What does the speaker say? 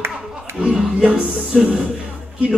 Il y a ceux qui